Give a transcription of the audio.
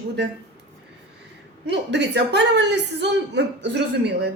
Буде. Ну, дивіться, опалювальний сезон ми зрозуміли.